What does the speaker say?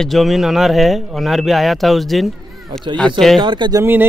जमीन ऑनर है, ऑनर भी आया था उस दिन। अच्छा, ये सरकार का जमीन है।